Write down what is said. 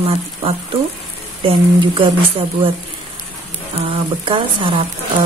Waktu dan juga bisa buat bekal